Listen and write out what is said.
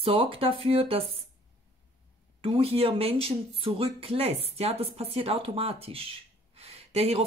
Sorg dafür, dass du hier Menschen zurücklässt. Ja, das passiert automatisch. Der